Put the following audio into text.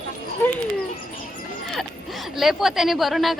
लय पोत्याने भरू नका.